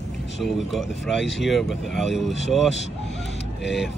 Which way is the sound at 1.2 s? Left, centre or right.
Left.